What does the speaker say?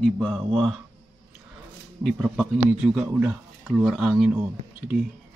Di bawah di perpak ini juga udah keluar angin Om. Jadi